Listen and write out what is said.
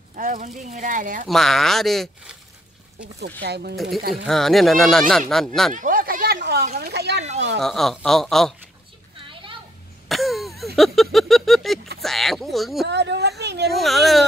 เออมันวิ่งไม่ได้แล้ว หมาดิ กูตกใจมึงเหมือนกัน เนี่ยนั่นนั่นนั่นนั่นนั่น โอ้ยขย้อนออกมันขย้อนออก เอา แสงมึง เออดูมันวิ่งเนี่ย หมาเลย